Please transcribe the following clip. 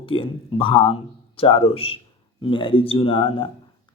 Cocaine, ভাং, চারস, marijuana.